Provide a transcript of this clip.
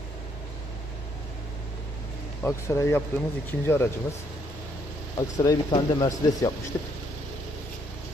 Aksaray'a yaptığımız ikinci aracımız. Aksaray'a bir tane de Mercedes yapmıştık.